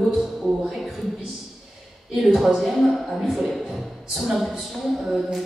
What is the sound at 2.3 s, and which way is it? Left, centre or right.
Mantra, centre.